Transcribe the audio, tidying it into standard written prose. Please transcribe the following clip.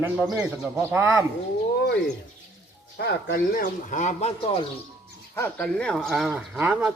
มันบ่มีสำหรับพ่อพาม โอ้ย พากันแนวหามาต้อน พากันแนวหามา